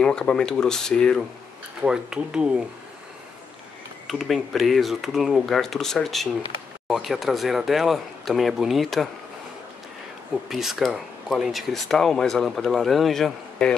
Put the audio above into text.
Tem um acabamento grosseiro. Ó, é tudo bem preso, tudo no lugar, tudo certinho. Ó, aqui a traseira dela também é bonita. O pisca com a lente cristal, mais a lâmpada laranja. É